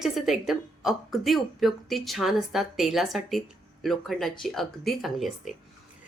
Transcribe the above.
असेल तर एकदम अगदी उपयुक्ती छान असतात. तेलासाठी लोखंडाची अगदी चांगली असते.